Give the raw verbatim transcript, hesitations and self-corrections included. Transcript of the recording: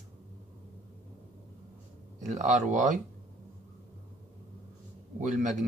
ال R Y وال.